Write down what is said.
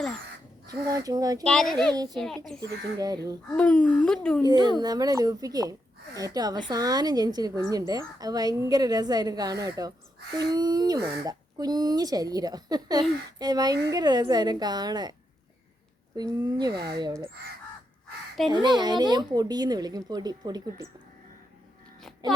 ചിങ്കാ ചിങ്കാ ചിങ്കാരി ചിങ്കി ചിക്കിരി ചിങ്കാരി. ഇത് നമ്മുടെ ലൂപ്പിക്ക് ഏറ്റവും അവസാനം ജനിച്ചൊരു കുഞ്ഞുണ്ട്. അത് ഭയങ്കര രസമായിരുന്നു കാണാൻ കേട്ടോ. കുഞ്ഞു മോന്ത, കുഞ്ഞു ശരീരം, ഭയങ്കര രസമായിരുന്നു കാണാൻ. കുഞ്ഞു വാവ അവള്. അതിനെ ഞാൻ പൊടിയെന്ന് വിളിക്കും, പൊടി, പൊടിക്കുട്ടി.